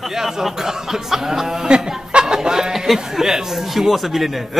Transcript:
Yes, of course. Yes. She was a billionaire.